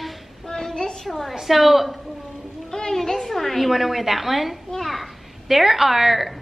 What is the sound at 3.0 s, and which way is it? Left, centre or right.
A woman's voice, centre.